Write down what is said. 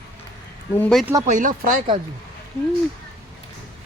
मुंबईतला पहिला फ्राय काजू.